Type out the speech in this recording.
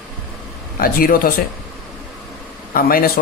આ જીરો થશે, આ માઇનસ.